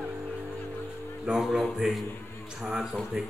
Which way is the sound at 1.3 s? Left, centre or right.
Centre.